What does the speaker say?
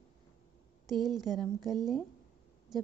तेल गरम कर लें। जब।